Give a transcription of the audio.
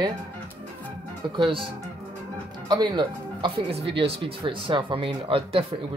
Because, I mean, look, I think this video speaks for itself. I mean, I definitely would.